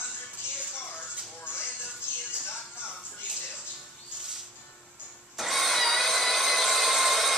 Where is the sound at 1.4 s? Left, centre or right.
Left.